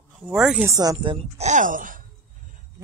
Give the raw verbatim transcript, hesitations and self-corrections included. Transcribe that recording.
Working something out.